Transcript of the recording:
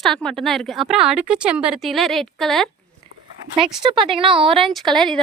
Stock மட்டும்தான் இருக்குது. அப்புறம் அடுக்கு செம்பருத்தியில் red colour. Next பார்த்தீங்கன்னா ஆரஞ்சு கலர்.